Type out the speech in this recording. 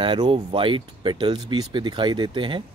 Narrow white petals भी इस पे दिखाई देते हैं।